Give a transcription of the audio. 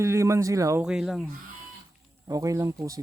Liman sila, okay lang. Okay lang po sila.